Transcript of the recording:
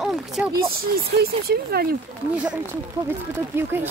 On chciał Jest ślisko i sam się wywalił. Nie, że on chciał pobiec po tą piłkę i